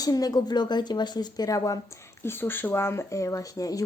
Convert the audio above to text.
Jesiennego vloga, gdzie właśnie zbierałam i suszyłam właśnie.